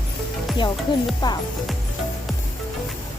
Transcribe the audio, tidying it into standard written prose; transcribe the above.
เขียวขึ้นหรือเปล่า